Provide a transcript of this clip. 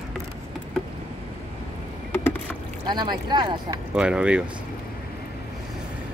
Están amaestradas ya. Bueno, amigos.